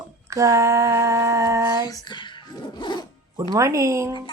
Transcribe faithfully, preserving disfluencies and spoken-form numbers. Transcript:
Guys, good morning.